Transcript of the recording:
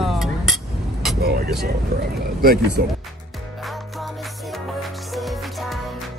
Oh, I guess I'll grab that. Thank you so much. I promise it works every time.